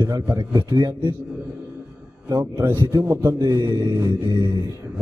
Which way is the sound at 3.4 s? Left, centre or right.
Right.